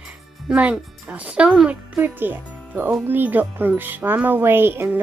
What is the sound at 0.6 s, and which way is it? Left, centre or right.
Speech, centre.